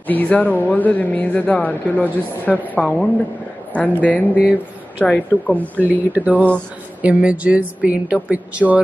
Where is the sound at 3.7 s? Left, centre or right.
Left.